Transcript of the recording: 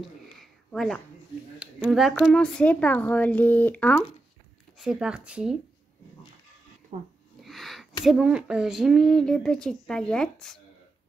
Voilà. On va commencer par les 1. C'est parti. C'est bon, j'ai mis les petites paillettes.